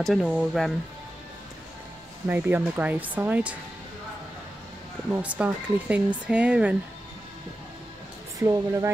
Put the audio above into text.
Or maybe on the graveside. Bit more sparkly things here and floral arrangements.